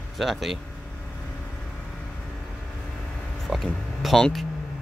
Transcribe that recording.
Exactly. Fucking punk.